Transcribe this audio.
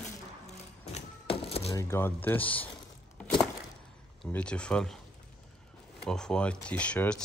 We got this beautiful off-white t-shirt.